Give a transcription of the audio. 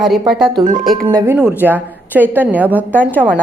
हरिपाठातून एक नवीन ऊर्जा, चैतन्य भक्तांच्या मनात.